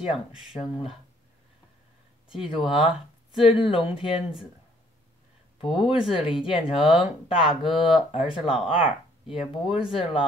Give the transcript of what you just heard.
降生了。记住啊，真龙天子不是李建成大哥，而是老二，也不是老。